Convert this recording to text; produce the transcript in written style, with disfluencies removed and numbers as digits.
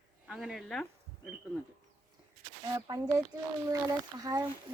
അങ്ങനെയെല്ലാം എടുക്കുന്നുണ്ട്. പഞ്ചായത്തിൽ നിന്ന് വല്ല സഹായം?